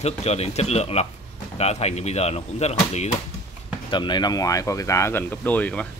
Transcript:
Thức cho đến chất lượng lọc, giá thành thì bây giờ nó cũng rất là hợp lý rồi. Tầm này năm ngoái có cái giá gần gấp đôi các bác.